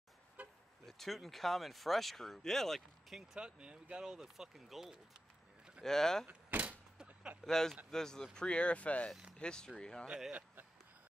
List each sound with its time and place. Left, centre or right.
0.4 s vehicle: right
0.8 s speech: centre
3.3 s speech: centre
5.9 s speech: centre
6.2 s door: right
7.4 s speech: centre
10.0 s speech: centre
10.3 s a sound: right